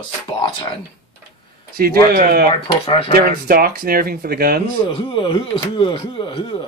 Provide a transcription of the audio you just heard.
Spartan. So you do have different stocks and everything for the guns.